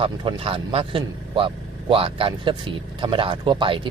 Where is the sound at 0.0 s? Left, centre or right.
Right.